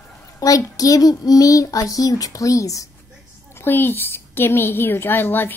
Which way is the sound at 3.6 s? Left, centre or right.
Left.